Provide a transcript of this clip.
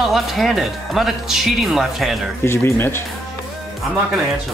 Not left-handed. I'm not a cheating left-hander. Did you beat Mitch? I'm not going to answer.